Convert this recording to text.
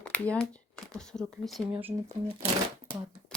45 чи по 48, я вже не пам'ятаю. Ладно.